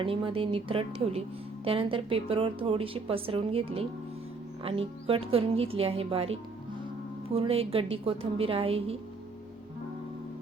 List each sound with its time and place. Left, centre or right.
0.0 s a woman's voice: right